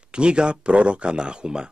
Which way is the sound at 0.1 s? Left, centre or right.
Right.